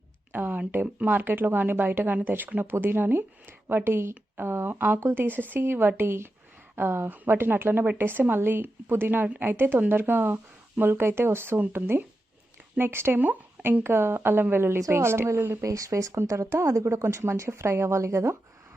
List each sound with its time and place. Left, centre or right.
0.3 s a sound: right
0.7 s speech: right
15.6 s speech: right